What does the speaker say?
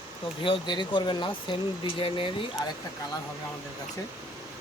তো ভিউয়ার্স, দেরি করবেন না, সেম ডিজাইনেরই আরেকটা কালার হবে আমাদের কাছে।